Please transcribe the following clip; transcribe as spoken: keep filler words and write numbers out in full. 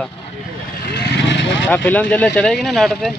آ فلم جلے چڑھے گی نا نیٹ تے۔